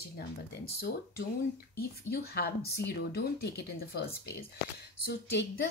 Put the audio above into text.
Number then. So don't, if you have 0, don't take it in the first place. So take the